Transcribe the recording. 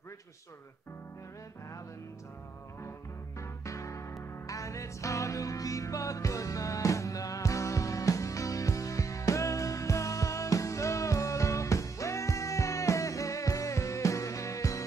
Bridge was sort of, they're in Allentown, and it's hard to keep a good man down.